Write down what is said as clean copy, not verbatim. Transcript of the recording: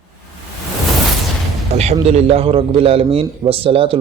అల్హమ్దులిల్లాహి రబ్బిల్ ఆలమీన్ వస్సలాతు.